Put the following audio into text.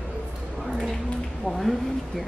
One here.